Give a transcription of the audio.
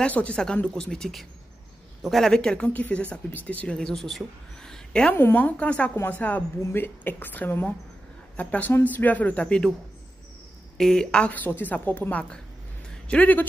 A sorti sa gamme de cosmétiques. Donc, elle avait quelqu'un qui faisait sa publicité sur les réseaux sociaux. Et à un moment, quand ça a commencé à boomer extrêmement, la personne lui a fait le tapé d'eau et a sorti sa propre marque. Je lui ai dit que